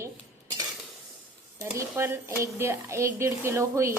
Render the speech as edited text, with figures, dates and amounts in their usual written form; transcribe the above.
तरी पण 1-1.5 किलो होईल.